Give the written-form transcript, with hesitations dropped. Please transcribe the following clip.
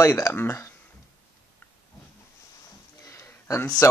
Play them. And so